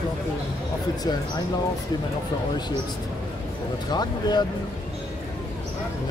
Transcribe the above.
Noch den offiziellen Einlauf, den wir noch für euch jetzt übertragen werden.